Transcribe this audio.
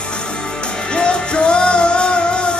Yeah, joy.